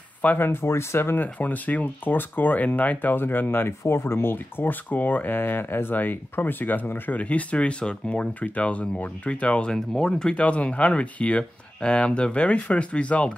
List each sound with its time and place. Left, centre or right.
0.4 s speech: left
1.2 s speech: left
4.6 s speech: left
7.8 s speech: left
8.4 s speech: left
9.9 s speech: centre
10.3 s speech: left